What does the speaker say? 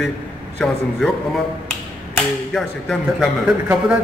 Şansımız yok ama gerçekten mükemmel. Tabii kapıdan.